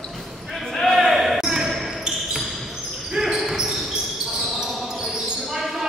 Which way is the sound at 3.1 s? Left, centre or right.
Centre.